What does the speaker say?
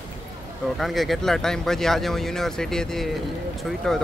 તો કારણ કે કેટલા ટાઈમ પછી આજે હું યુનિવર્સિટીથી છૂટ્યો.